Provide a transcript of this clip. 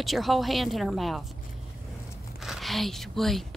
Put your whole hand in her mouth. Hey, sweet.